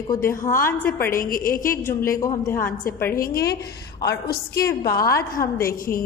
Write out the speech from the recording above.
को ध्यान से पढ़ेंगे, एक एक जुमले को हम ध्यान से पढ़ेंगे और उसके बाद हम देखेंगे।